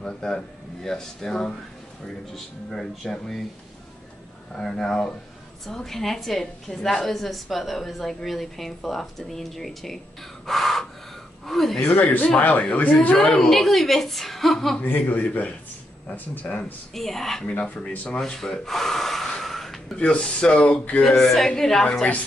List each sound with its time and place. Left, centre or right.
0.0 s a woman's voice: centre
4.6 s a woman's voice: centre
10.4 s crow: centre
11.4 s a woman's voice: centre
11.8 s speech: left
13.2 s a woman's voice: centre
14.8 s speech: left
16.9 s a woman's voice: centre
20.0 s speech: centre
21.0 s a woman's voice: centre